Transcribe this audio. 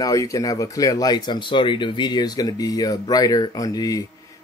Now you can have a clear light. I'm sorry, the video is going to be brighter on the